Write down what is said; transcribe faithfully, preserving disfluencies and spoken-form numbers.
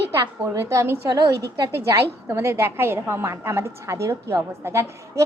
টাক পড়বে। তো আমি চলো ওই দিকটাতে যাই, তোমাদের দেখাই এরকম আমাদের ছাদেরও কী অবস্থা। যান।